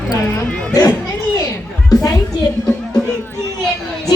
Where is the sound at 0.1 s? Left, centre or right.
Left.